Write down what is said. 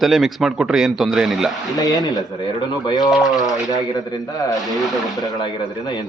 Mix ಮಾಡಿಕೊಟ್ರೆ ಏನು ತೊಂದರೆ ಏನಿಲ್ಲ? ಇಲ್ಲ, ಏನಿಲ್ಲ ಸರ್. ಎರಡೂ ಬಯೋ ಇದಾಗಿರೋದ್ರಿಂದ, ಜೈವಿಕ ಗೊಬ್ಬರಗಳಾಗಿರೋದ್ರಿಂದ ಏನು.